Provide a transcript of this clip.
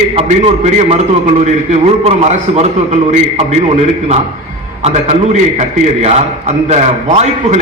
அப்படின்னு ஒரு பெரிய மருத்துவக் கல்லூரி இருக்கு, விழுப்புரம் அரசு மருத்துவக் கல்லூரி அப்படின்னு ஒன்று இருக்குன்னா அந்த கல்லூரியை கட்டியது யார்? அந்த வாய்ப்புகளை